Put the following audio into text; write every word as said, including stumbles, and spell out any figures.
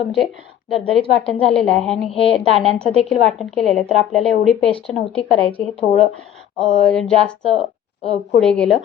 म्हणजे दरदरीत वाटण झालेलं आहे आणि हे दाण्यांचं देखील वाटण केलेलं आहे. तर आपल्याला एवढी पेस्ट नव्हती करायची, हे थोडं जास्त पुढे गेलं.